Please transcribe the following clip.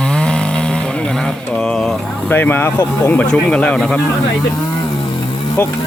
ทุกคนกันนะครับก็ได้มาครบองค์ประชุมกันแล้วนะครับ ครบ